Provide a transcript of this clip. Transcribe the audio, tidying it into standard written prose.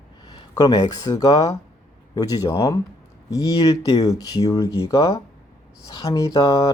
그러면 x가 요 지점 2일 때의 기울기가 3이다.